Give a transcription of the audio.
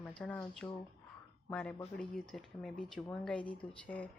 જણાવજો. મારે બગડી ગયું હતું એટલે મેં બીજું મંગાવી દીધું છે.